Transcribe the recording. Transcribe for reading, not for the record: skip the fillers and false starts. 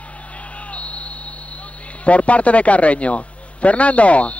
Por parte de Carreño. Fernando.